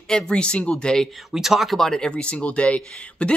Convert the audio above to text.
Every single day. We talk about it every single day. But this